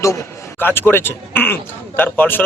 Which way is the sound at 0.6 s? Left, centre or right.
Left.